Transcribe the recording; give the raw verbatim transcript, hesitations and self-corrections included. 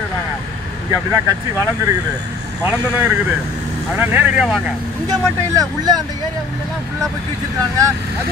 இங்கே அப்படிதான் கட்சி வளர்ந்துருக்குது, வளர்ந்துன்னு இருக்குது. அதனால நேரடியாக வாங்க. இங்கே மட்டும் இல்லை, உள்ள அந்த ஏரியா உள்ளெல்லாம் ஃபுல்லாக போய் கிழிச்சிருக்காங்க. அது.